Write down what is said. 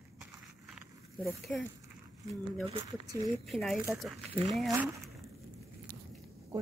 이렇게 여기 꽃이 핀 아이가 좀 있네요.